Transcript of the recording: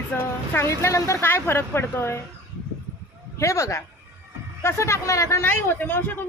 सांगितल्यानंतर काय फरक पडतोय? हे बघा, कसं टाकणार आता? नाही होते मावशी.